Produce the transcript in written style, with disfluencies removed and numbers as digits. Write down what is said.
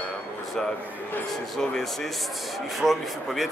Ich muss sagen, es ist so, wie es ist. Ich freue mich für Povetkin.